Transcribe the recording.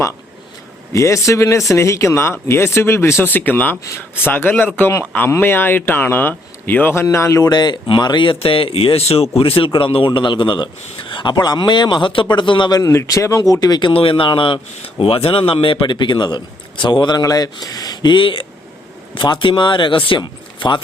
യേശുവിനെ സ്നേഹിക്കുന്ന, യേശുവിൽ വിശ്വസിക്കുന്ന സകലർക്കും അമ്മയായിട്ടാണ് യോഹന്നാനിലൂടെ മറിയത്തെ യേശു കുരിശിൽ കിടന്നുകൊണ്ട് നൽകുന്നത്. അപ്പോൾ അമ്മയെ മഹത്വപ്പെടുത്തുന്നവൻ നിക്ഷേപം കൂട്ടിവെക്കുന്നു എന്നാണ് വചനം നമ്മെ പഠിപ്പിക്കുന്നത്. സഹോദരങ്ങളെ, ഈ ഫാത്തിമ രഹസ്യം.